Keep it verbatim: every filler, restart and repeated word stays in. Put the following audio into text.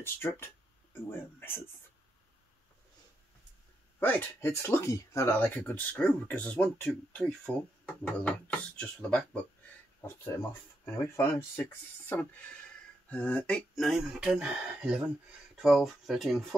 It's stripped. Ooh, misses. Right, it's lucky that I like a good screw because there's one, two, three, four. Well, that's just for the back, but I'll take them off anyway. Five, six, seven, uh, eight, nine, ten, eleven, twelve, thirteen, fourteen.